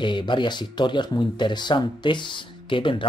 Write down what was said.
Varias historias muy interesantes que vendrán.